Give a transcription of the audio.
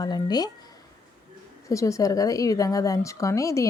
So చూసారు కదా, ఈ విధంగా దంచుకొని.